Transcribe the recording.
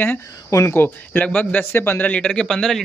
हैं उनको लगभग 10 से 15 लीटर के 15 लीटर।